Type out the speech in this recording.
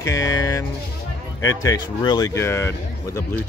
It tastes really good with the blue.